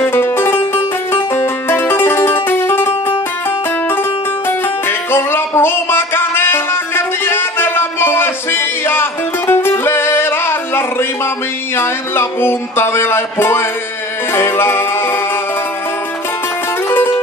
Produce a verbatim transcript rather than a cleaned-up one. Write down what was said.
Que con la pluma canela que tiene la poesía, leerá la rima mía en la punta de la espuela.